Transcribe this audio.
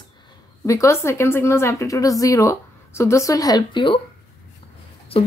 Because second signal's amplitude is 0, so this will help you. So